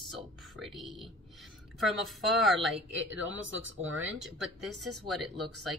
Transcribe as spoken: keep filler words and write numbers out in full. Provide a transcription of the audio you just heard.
So pretty. From afar, like it, it almost looks orange, but this is what it looks like.